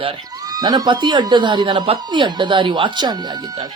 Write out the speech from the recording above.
ನನ್ನ ಪತಿ ಅಡ್ಡದಾರಿ, ನನ್ನ ಪತ್ನಿ ಅಡ್ಡದಾರಿ, ವಾಚಾಳಿಯಾಗಿದ್ದಾಳೆ.